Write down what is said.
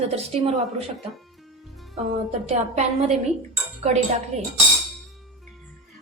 तर स्टीमर वापरू शकता. तर त्या पॅनमध्ये मी कढी टाकली.